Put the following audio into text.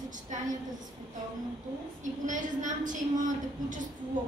Съчетанията за световното. И понеже знам, че има текучество.